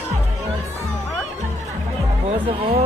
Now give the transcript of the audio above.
भोज।